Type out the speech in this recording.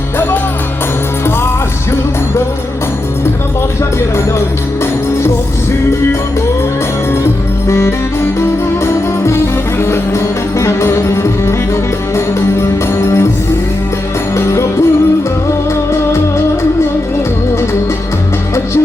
Devam. Aşığım ben. Hemen bağlayacağım bir yere, devam edin. Çok seviyorum. Kapılar açık.